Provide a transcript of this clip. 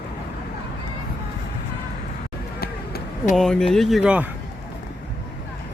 네, 여기가.